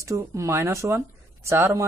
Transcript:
To -1, 4।